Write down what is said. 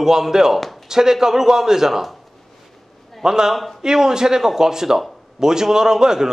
구하면 돼요? 최대값을 구하면 되잖아. 맞나요? 이 부분 최대값 구합시다. 뭐 집어넣으라는 거야?